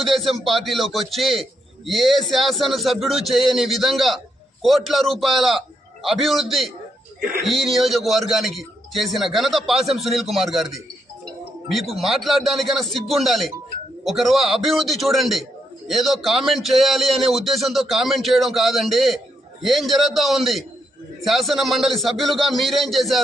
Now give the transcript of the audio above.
తెలుగుదేశం పార్టీలోకి వచ్చి ఏ శాసనసభ్యుడు చేయని విధంగా కోట్ల రూపాయల అభివృద్ధి ఈ నియోజకవర్గానికి చేసిన ఘనత పాశం సునీల్ కుమార్ గారిది. మీకు మాట్లాడడానికైనా సిగ్గుండాలి. ఒకరు అభివృద్ధి చూడండి. ఏదో కామెంట్ చేయాలి అనే ఉద్దేశంతో కామెంట్ చేయడం కాదండి. ఏం జరుగుతూ ఉంది? శాసన మండలి సభ్యులుగా మీరేం చేశారు?